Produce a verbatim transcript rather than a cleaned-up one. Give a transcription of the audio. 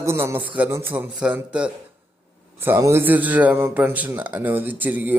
നമസ്കാരം. സംസ്ഥാനത്ത് സാമൂഹ്യ ക്ഷേമ പെൻഷൻ അനുവദിച്ചിരിക്കുകയാണ്.